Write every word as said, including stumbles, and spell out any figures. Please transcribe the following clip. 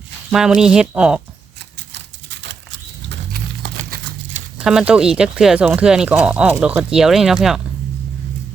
มามื้อนี้เฮ็ดออก คันมันตกอีกจักเทื่อสองเทื่อนี่ก็ออกดอกกระเจียวได้เนาะพี่น้อง